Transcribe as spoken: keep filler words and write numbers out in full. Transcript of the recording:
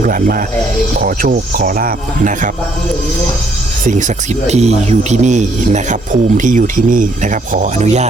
หลานมาขอโชคขอลาภนะครับ สิ่งศักดิ์สิทธิ์ที่อยู่ที่นี่นะครับ ภูมิที่อยู่ที่นี่นะครับ ขออนุญาต